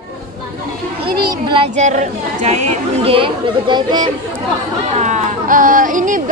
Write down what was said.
Ini belajar jahit. Nggih, belajar jahitnya. Ini.